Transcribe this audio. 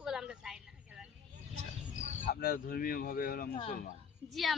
বলে আমরা যাই না গ্রামে। আপনারা ধর্মীয়ভাবে হলো মুসলমান? জি।